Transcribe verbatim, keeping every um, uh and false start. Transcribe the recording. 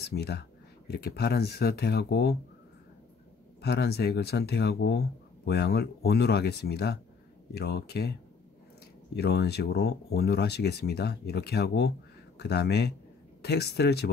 습니다. 이렇게 파란색 선택하고 파란색을 선택하고 모양을 원으로 하겠습니다. 이렇게 이런 식으로 원으로 하시겠습니다. 이렇게 하고 그 다음에 텍스트를 집어.